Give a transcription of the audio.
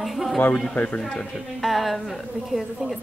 Why would you pay for an internship? Because I think it's